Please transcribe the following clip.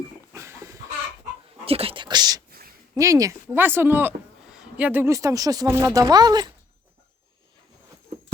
Тікайте, кш. Ні-ні, у вас воно, я дивлюсь, там щось вам надавали.